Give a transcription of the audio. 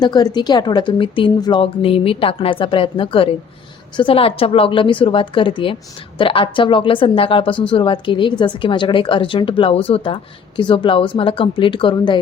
करते की आठवड्यातून मी 3 व्लॉग नेहमी टाकण्याचा प्रयत्न करेन. सो चला, आजच्या व्लॉगला मी सुरुवात करते. तर आजच्या व्लॉगला संध्याकाळपासून सुरुवात केली, जसं की माझ्याकडे एक अर्जंट ब्लाऊज होता की जो ब्लाऊज मला कंप्लीट करून द्यायचा.